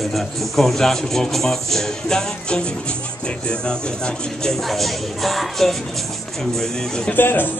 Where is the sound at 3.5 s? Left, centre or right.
Centre.